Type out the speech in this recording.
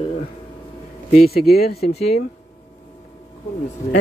في صغير same same. كله.